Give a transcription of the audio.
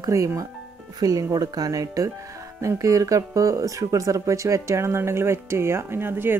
Cream filling കൊടുക്കാനായിട്ട്. നിങ്ങൾക്ക് ഈ ഒരു cup sugar syrup വെച്ച് വെറ്റ് ചെയ്യണമെന്നുണ്ടെങ്കിൽ വെറ്റ് ചെയ്യുക. ഇനി അത് ചെയ്ത്.